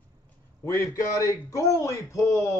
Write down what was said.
We've got a goalie pull.